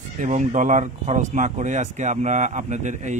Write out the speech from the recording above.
এবং ডলার খরচ না করে আজকে আমরা আপনাদের এই